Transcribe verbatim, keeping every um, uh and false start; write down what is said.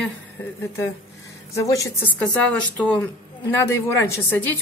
Это заводчица сказала, что надо его раньше садить.